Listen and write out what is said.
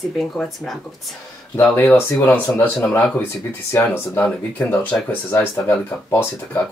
Benkovac-Mrakovica. Da, Lejla, siguran sam da će na Mrakovici biti sjajno za dane vikenda. Očekuje se zaista velika posjeta kako